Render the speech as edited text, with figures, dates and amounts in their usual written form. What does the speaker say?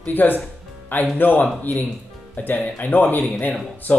Because I know I'm eating a dead, I know I'm eating an animal. So.